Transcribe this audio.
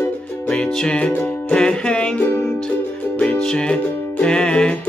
We changed, we changed.